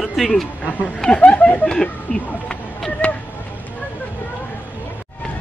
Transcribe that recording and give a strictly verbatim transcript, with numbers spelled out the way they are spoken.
Searching.